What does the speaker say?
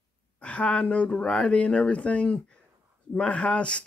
high notoriety and everything, my high